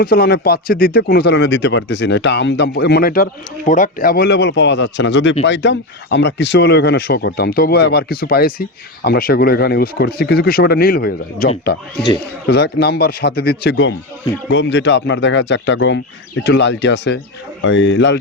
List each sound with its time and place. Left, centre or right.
0.0 s speech: left